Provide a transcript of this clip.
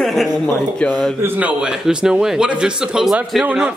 Oh my god. There's no way. There's no way. What if it's supposed to be taken off? No, no.